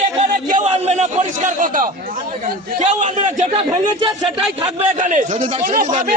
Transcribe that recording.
এখানে কেউ আনবে না, পরিষ্কার কথা, কেউ আনবে না। যেটা ভেঙেছে সেটাই থাকবে এখানে। কোনোভাবে।